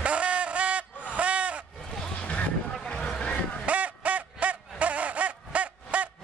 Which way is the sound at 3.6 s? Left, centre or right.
Right.